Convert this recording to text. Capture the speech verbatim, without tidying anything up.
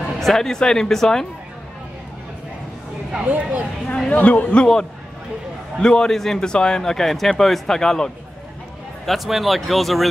So how do you say it in Visayan? Luod. Luod. Luod is in Visayan, okay, and Tampo is Tagalog. That's when like girls are really